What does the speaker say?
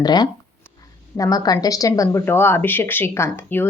ನಮ್ಮ ಕಂಟೆಸ್ಟೆಂಟ್ ಬಂದ್ಬಿಟ್ಟು ಅಭಿಷೇಕ್ ಶ್ರೀಕಾಂತ್. ಇವ್ರು.